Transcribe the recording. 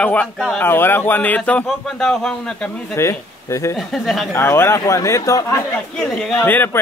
Ahora Juanito. Hace poco andaba Juan una camisa. Sí, sí, sí. Ahora Juanito. Hasta aquí le llegaba. Mire pues.